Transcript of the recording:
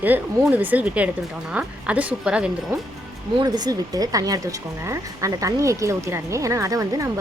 3 whistle விட்டு எடுத்துக்கிட்டோம்னா அது சூப்பராக வெந்துடும். 3 விசில் விட்டு தனியாக எடுத்து வச்சுக்கோங்க. அந்த தண்ணியை கீழே ஊற்றிடாதீங்க, ஏன்னா அதை வந்து நம்ம